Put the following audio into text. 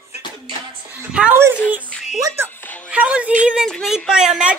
How is he? What the? How is Heathens made by a magic?